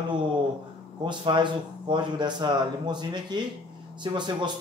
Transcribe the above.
Como se faz o código dessa limusine aqui. Se você gostou.